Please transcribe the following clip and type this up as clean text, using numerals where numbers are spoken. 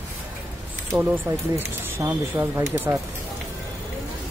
Solo cyclist Shyam विश्वास भाई के साथ।